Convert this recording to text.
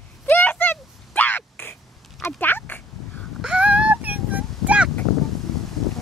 There's a duck! A duck? Oh, there's a duck!